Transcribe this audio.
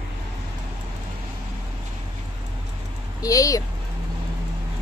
E aí?